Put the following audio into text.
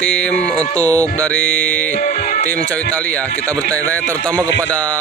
Tim untuk dari tim Cawitali ya, kita bertanya-tanya terutama kepada